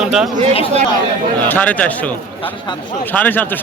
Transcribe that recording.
450, 750।